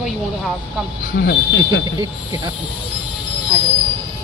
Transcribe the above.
You want to have, come. क्या? आ जाओ।